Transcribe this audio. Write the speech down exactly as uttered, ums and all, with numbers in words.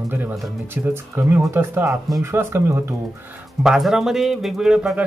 सौंदर्य मात्र निश्चितच कमी होत असतं, आत्मविश्वास कमी होतो. बाजारामध्ये वेगवेगळ्या प्रकारचे.